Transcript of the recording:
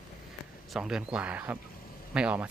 2 เดือนกว่าครับ ไม่ออกมา